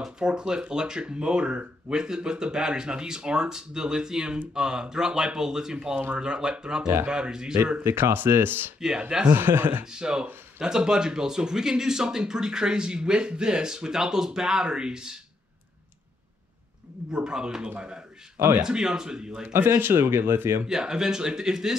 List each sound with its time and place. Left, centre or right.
0.2 s speech: right
7.8 s speech: right
8.7 s speech: centre
9.3 s speech: right
9.8 s speech: right
17.1 s speech: centre
19.5 s speech: right
20.6 s speech: centre